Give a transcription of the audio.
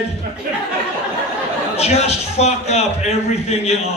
Just fuck up everything you own.